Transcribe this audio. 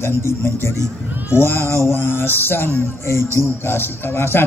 Ganti menjadi wawasan edukasi kawasan.